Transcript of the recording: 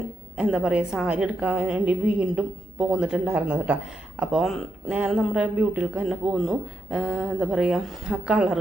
എന്താ പറയുക, സാരി എടുക്കാൻ വേണ്ടി വീണ്ടും പോന്നിട്ടുണ്ടായിരുന്നത് കേട്ടോ. അപ്പോൾ നേരെ നമ്മുടെ ബ്യൂട്ടിയിലേക്ക് തന്നെ പോന്നു. എന്താ പറയുക, ആ കളറ്.